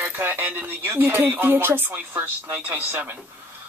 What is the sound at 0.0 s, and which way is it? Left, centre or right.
Speech, right.